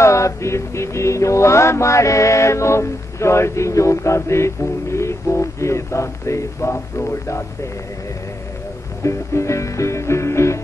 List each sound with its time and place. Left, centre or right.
0.0 s mantra: left
9.0 s music: left